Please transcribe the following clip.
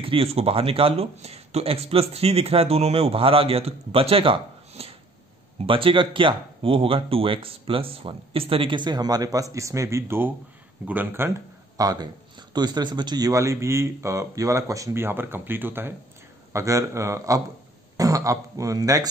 रही है उसको बाहर निकाल लो, तो x plus 3 दिख रहा है दोनों में, वो बाहर आ गया, तो बचेगा क्या, वो होगा 2x plus 1। इस तरीके से हमारे पास इसमें भी दो गुणनखंड आ गए। तो इस तरह से बच्चों ये वाला क्वेश्चन भी यहाँ पर कंप्लीट होता है। अगर अब आप नेक्स्ट।